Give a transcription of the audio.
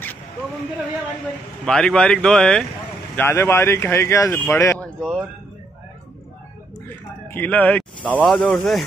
बारीक बारीक दो है, ज्यादा बारीक है क्या बड़े? किला है। दबाओ जोर से।